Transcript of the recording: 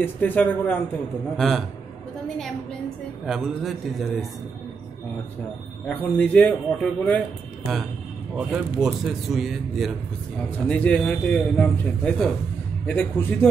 স্ট্রেচারে করে আনতে হতো না? হ্যাঁ। প্রথম দিন অ্যাম্বুলেন্সে। অ্যাম্বুলেন্সে টিচার এসেছে। আচ্ছা, এখন নিজে অটো করে? হ্যাঁ, অটোয় বসে শুয়ে যেরকম খুশি। আচ্ছা, নিজে হেঁটে নামছেন, তাই তো? এতে খুশি তো?